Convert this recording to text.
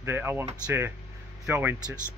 that I want to throw into